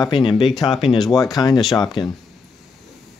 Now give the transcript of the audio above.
And Big Topping is what kind of Shopkin?